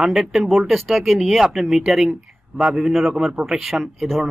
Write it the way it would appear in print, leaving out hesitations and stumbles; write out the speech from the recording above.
110 ভোল্টেজটাকে নিয়ে আপনি মিটারিং বা বিভিন্ন রকমের প্রোটেকশন এ ধরনের।